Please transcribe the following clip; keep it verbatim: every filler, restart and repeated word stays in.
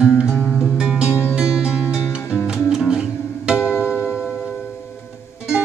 (no speech)